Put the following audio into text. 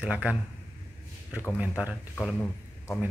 Silakan berkomentar di kolom komentar.